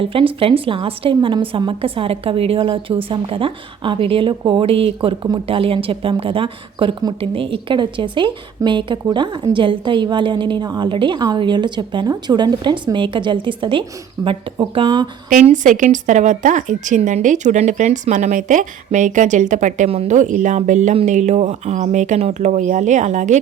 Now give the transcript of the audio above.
Friends last time మనం సమ్మక్క సారక్క వీడియోలో చూసాం కదా, ఆ వీడియోలో కోడి కొరుకు ముట్టాలి అని చెప్పాం కదా, కొరుకు ముట్టింది. ఇక్కడ వచ్చేసి మేక కూడా జల్త ఇవ్వాలి అని నేను ఆల్రెడీ ఆ వీడియోలో చెప్పాను. చూడండి ఫ్రెండ్స్, మేక జల్తిస్తుంది, బట్ ఒక 10 సెకండ్స్ తర్వాత ఇచ్చిందండి. చూడండి ఫ్రెండ్స్, మనమైతే మేక జల్త పట్టే ముందు ఇలా బెల్లం నీళ్ళు మేక నోట్లో పోయాలి. అలాగే.